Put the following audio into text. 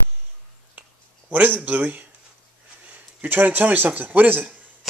What is it, Bluey? You're trying to tell me something. What is it?